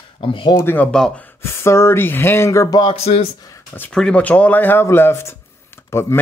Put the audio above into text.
I'm holding about 30 hanger boxes. That's pretty much all I have left. But man,